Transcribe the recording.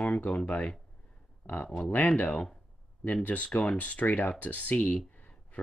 Going by Orlando, then just going straight out to sea.